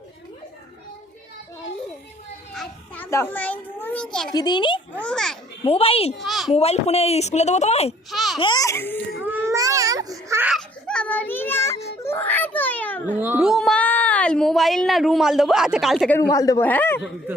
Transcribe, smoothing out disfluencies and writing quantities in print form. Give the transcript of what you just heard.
দাও। কি দিইনি? মোবাইল। মোবাইল ফোনে স্কুলে দেবো তোমায়? হ্যাঁ। রুমাল, মোবাইল না রুমাল দেবো। আচ্ছা, কাল থেকে রুমাল দেবো। হ্যাঁ।